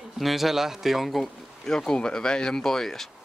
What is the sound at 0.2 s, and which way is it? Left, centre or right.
Speech, centre.